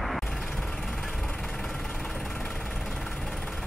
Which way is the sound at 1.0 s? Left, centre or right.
Centre.